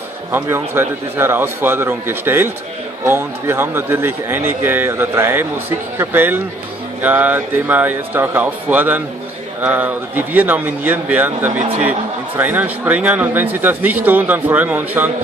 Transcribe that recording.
Haben wir uns heute diese Herausforderung gestellt und wir haben natürlich einige oder drei Musikkapellen, die wir jetzt auch auffordern, oder die wir nominieren werden, damit sie ins Rennen springen. Und wenn sie das nicht tun, dann freuen wir uns schon.